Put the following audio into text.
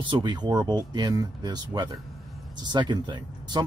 Also be horrible in this weather. It's the second thing.